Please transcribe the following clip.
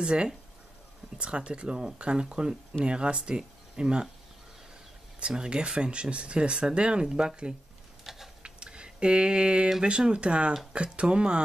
זה, אני צריכה לתת לו, כאן הכל נהרסתי עם הצמר גפן שניסיתי לסדר, נדבק לי. ויש לנו את הכתום.